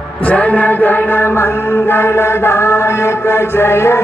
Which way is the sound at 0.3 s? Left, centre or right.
Left.